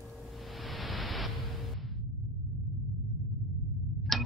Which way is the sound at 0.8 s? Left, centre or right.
Centre.